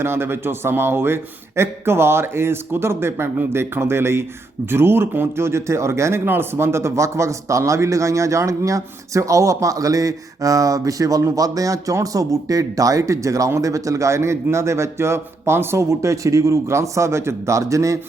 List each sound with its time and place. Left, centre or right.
0.0 s a man's voice: right